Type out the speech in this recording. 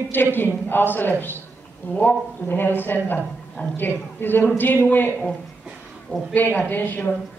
Checking ourselves, walk to the health center and check. It's a routine way of paying attention.